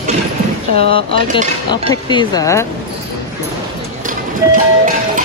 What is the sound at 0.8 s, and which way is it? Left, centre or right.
Music, right.